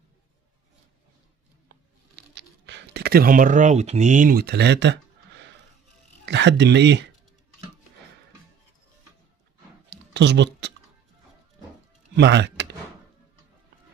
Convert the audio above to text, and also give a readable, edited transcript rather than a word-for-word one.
تكتبها مرة واتنين وتلاتة لحد ما إيه تظبط معاك.